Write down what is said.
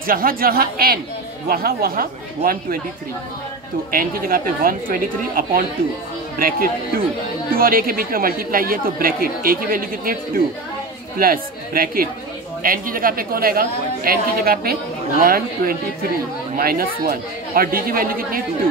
जहां जहां n वहां वहां 123, तो n की जगह पे 123 upon 2 bracket 2, 2 और a के बीच में मल्टीप्लाई है तो ब्रैकेट a की वैल्यू कितनी है 2 plus bracket n की जगह पे कौन आएगा, n की जगह पे 123 माइनस 1 और d की वैल्यू कितनी है 2।